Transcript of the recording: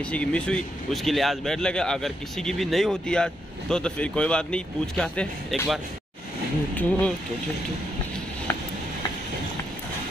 किसी की मिस हुई उसके लिए आज बैठ लगे, अगर किसी की भी नहीं होती आज तो फिर कोई बात नहीं, पूछ के आते हैं एक बार।